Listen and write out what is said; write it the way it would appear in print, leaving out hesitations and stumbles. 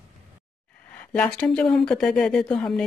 last time जब हम Qatar गए थे तो हमने